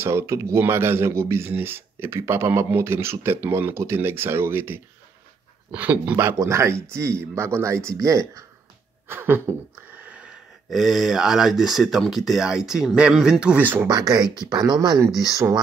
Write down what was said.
Sa yo, tout gwo magazen, gwo biznis. Epi papa m ap montre m sou tèt mòn kote nèg sa yo rete. M pa konn Ayiti, m pa konn Ayiti byen. A laj de 7 an m kite Ayiti. Men m vin twouve se yon bagay ki pa nòmal, m di se yon.